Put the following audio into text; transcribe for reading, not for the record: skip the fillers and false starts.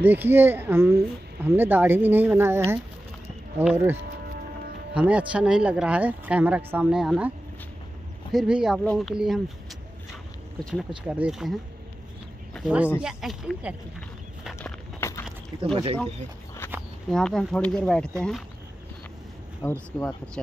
देखिए हमने दाढ़ी भी नहीं बनाया है और हमें अच्छा नहीं लग रहा है कैमरा के सामने आना, फिर भी आप लोगों के लिए हम कुछ ना कुछ कर देते हैं। तो क्या एक्टिंग करते हैं? तो दोस्तों यहाँ पे हम थोड़ी देर बैठते हैं और उसके बाद फिर।